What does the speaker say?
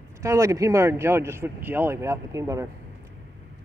It's kind of like a peanut butter and jelly, just with jelly without the peanut butter.